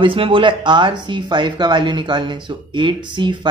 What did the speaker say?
इसमें बोला है RC5 का वैल्यू निकालने, सो 8C5।